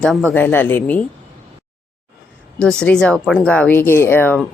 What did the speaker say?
मुद्दाम बघायला आले मी. दुसरी जाऊ पण गावी.